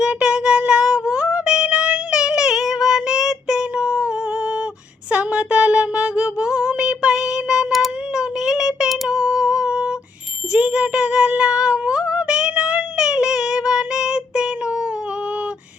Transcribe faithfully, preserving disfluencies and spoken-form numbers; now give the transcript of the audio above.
జిగటగల ఊబి నుండి లేవనెత్తెను, సమతలమగు భూమి పైన నన్ను నిలిపెను. జిగటగల ఊబి నుండి లేవనెత్తెను.